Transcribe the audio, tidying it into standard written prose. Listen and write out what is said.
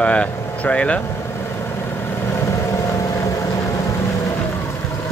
Trailer.